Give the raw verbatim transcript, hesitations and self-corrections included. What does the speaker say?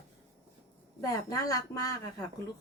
แบบน่ารักมากอะค่ะ คุณลูก